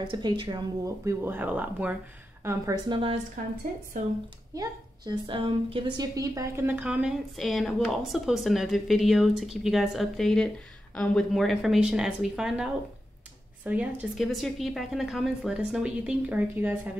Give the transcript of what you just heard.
To Patreon, we will have a lot more personalized content. So yeah, just give us your feedback in the comments, and we'll also post another video to keep you guys updated with more information as we find out. So yeah, just give us your feedback in the comments. Let us know what you think, or if you guys have